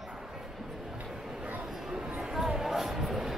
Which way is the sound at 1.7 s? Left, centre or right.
Centre.